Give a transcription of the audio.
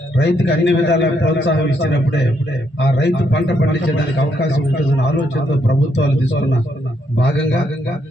రైతుకు అన్ని విధాల ప్రోత్సాహం ఇచ్చినప్పుడే ఆ రైతు పంట పండించడానికి అవకాశం ఉంటుందన్న ఆలోచనతో ప్రభుత్వాలు తీసుకున్న భాగంగా.